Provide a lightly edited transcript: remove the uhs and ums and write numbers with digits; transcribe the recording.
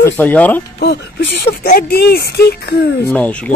في الطيارة؟ آه، بس شفت قد إيه stickers. ماشي.